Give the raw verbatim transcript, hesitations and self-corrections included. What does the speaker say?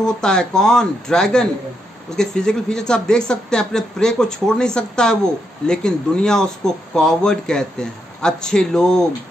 होता है। कौन? ड्रैगन। उसके फिजिकल फीचर्स आप देख सकते हैं, अपने प्रे को छोड़ नहीं सकता है वो, लेकिन दुनिया उसको कॉवर्ड कहते हैं। अच्छे लोग।